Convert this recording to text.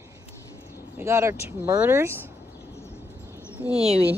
We got our murders.